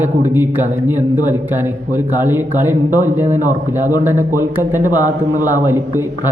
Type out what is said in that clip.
കുടുങ്ങിയിരിക്കുകയാണ്. ഇനി എന്ത് വലിക്കാൻ, ഒരു കളി ഉണ്ടോ ഇല്ലയെന്ന് തന്നെ ഉറപ്പില്ല. അതുകൊണ്ട് തന്നെ കൊൽക്കത്തന്റെ ഭാഗത്തു നിന്നുള്ള ആ വലിപ്പ്.